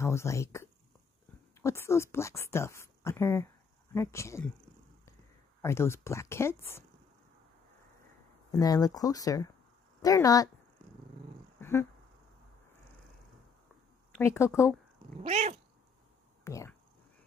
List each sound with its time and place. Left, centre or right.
0.0 s a woman's voice: centre
5.6 s a woman's voice: centre
8.5 s a woman's voice: centre
11.6 s a sound: centre
14.2 s a woman's voice: centre
15.2 s cat: right
16.4 s speech: centre